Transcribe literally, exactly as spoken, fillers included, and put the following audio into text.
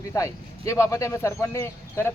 થાય એ બાબતે અમે સરપંચની તરફ.